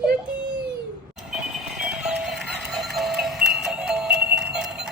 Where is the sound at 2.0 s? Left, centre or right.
Centre.